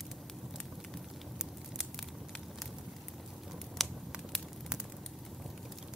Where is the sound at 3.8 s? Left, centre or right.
Centre.